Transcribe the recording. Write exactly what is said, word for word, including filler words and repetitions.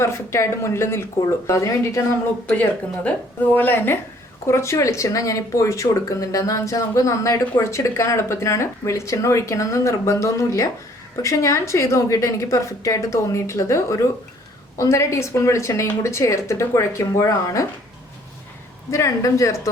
Perfect ആയിട്ട് മുന്നിൽ നിൽക്കുകയുള്ളൂ. അതിന് വേണ്ടിയിട്ടാണ് നമ്മൾ ഉപ്പ് ചേർക്കുന്നത്. അതുപോലെ തന്നെ കുറച്ച് വെളിച്ചെണ്ണ ഞാനിപ്പോൾ ഒഴിച്ചു കൊടുക്കുന്നുണ്ട്. എന്താണെന്ന് വെച്ചാൽ നമുക്ക് നന്നായിട്ട് കുഴച്ചെടുക്കാൻ എളുപ്പത്തിനാണ്. വെളിച്ചെണ്ണ ഒഴിക്കണമെന്ന് നിർബന്ധമൊന്നുമില്ല. പക്ഷെ ഞാൻ ചെയ്ത് നോക്കിയിട്ട് എനിക്ക് പെർഫെക്റ്റ് ആയിട്ട് തോന്നിയിട്ടുള്ളത് ഒരു ഒന്നര ടീസ്പൂൺ വെളിച്ചെണ്ണയും കൂടി ചേർത്തിട്ട് കുഴയ്ക്കുമ്പോഴാണ്. ഇത് രണ്ടും ചേർത്ത്.